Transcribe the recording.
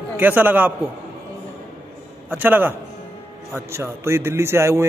कैसा लगा आपको? अच्छा लगा? अच्छा, तो ये दिल्ली से आए हुए।